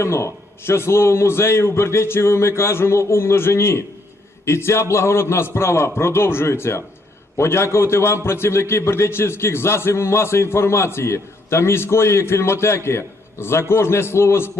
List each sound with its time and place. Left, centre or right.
0.0 s a man's voice: left